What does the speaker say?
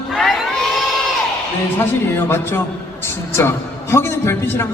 네, 사실이에요. 맞죠? 진짜. 혁이는 별빛이랑.